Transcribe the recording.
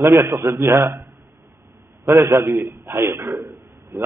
لم يتصل بها فليس بحيض. إذا.